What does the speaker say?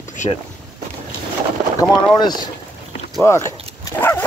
Shit. Come on, Otis. Look.